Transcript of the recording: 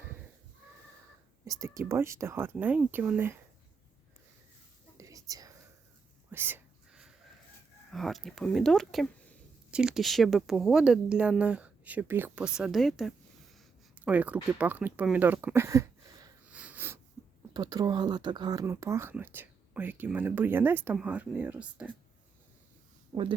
Ось такі, бачите, гарненькі вони. Дивіться, ось гарні помідорки. Тільки ще би погода для них, щоб їх посадити. Ой, як руки пахнуть помідорками. Потрогала, так гарно пахнуть. Ой, який в мене бур'янець там гарний росте. От.